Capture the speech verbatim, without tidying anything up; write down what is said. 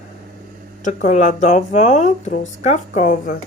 Czekoladowo-truskawkowy.